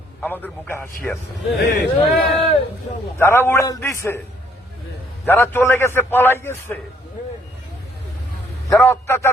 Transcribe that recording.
আমাদের বুকে হাসি আছে। যারা উড়াল দিছে, যারা চলে গেছে, পালাই গেছে, যারা অত্যাচার।